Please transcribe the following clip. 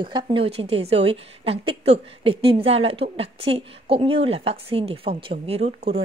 Khắp nơi trên thế giới đang tích cực để tìm ra loại thuốc đặc trị cũng như là vaccine để phòng chống virus corona.